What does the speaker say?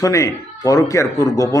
পরকীয়ার গোপন।